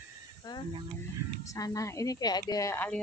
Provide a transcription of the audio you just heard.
Pemandangannya. Sana ini kayak ada aliran.